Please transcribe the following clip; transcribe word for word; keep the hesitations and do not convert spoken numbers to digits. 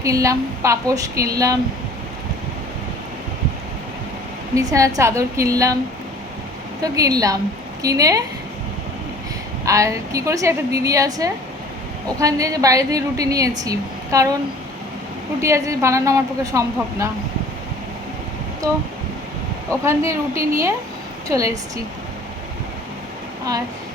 কিনলাম, পাপোশ কিনলাম, বিছানার চাদর কিনলাম, তো কিনলাম। কিনে আর কি করেছি, একটা দিদি আছে ওখান দিয়ে যে বাইরে থেকে রুটি নিয়েছি, কারণ রুটি আজ বানানো আমার পক্ষে সম্ভব না, তো ওখান দিয়ে রুটি নিয়ে চলে এসেছি। আর।